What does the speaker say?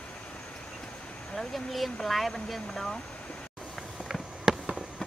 ឥឡូវយើងលាងបន្លែរបស់យើងម្ដង។